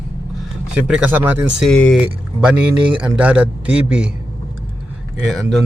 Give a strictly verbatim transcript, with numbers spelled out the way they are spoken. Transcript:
Siyempre kasama natin si Banining Andadad T V. Ayan, andun.